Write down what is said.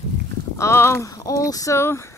Also,